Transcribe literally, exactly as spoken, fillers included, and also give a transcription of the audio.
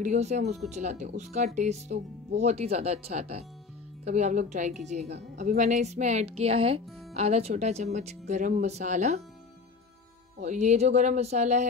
से हम उसको चलाते हैं, उसका टेस्ट तो बहुत ही ज़्यादा अच्छा आता है। कभी आप लोग ट्राई कीजिएगा। अभी मैंने इसमें ऐड किया है आधा छोटा चम्मच गरम मसाला, और ये जो गरम मसाला है।